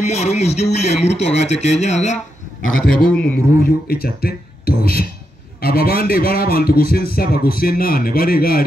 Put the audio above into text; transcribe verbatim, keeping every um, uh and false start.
Mwaro omosike William Ruto agacha Kenya iga agateba omomura oyo echate tosha. Aba bande bare abanto gose nsaba gose nane bare iga.